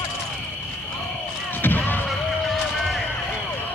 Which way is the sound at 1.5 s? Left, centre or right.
Left.